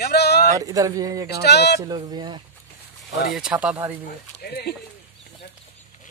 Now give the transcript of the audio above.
और इधर भी है, ये गांव के बच्चे लोग भी हैं और ये छाताधारी भी है।